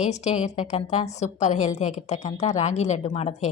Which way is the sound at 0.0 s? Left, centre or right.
Left.